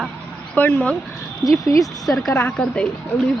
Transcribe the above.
पण मग जी फीस सरकार आकारते एवढी.